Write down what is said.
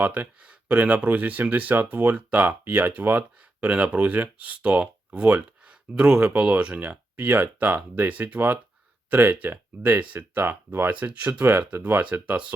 Вт при напрузі 70 вольт та 5 Вт при напрузі 100 вольт. Друге положення 5 та 10 Вт, третє 10 та 20, четверте 20 та